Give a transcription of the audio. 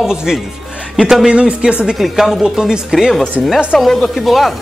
Novos vídeos. E também não esqueça de clicar no botão de inscreva-se nessa logo aqui do lado.